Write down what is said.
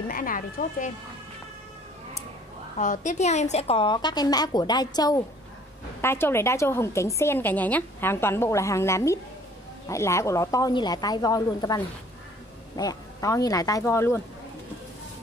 Mã nào thì chốt cho em. Tiếp theo em sẽ có các cái mã của Đai Châu. Đai Châu này, Đai Châu hồng cánh sen cả nhà nhé. Hàng toàn bộ là hàng lá mít. Đấy, lá của nó to như là tai voi luôn các bạn này. Đây ạ, to như là tai voi luôn.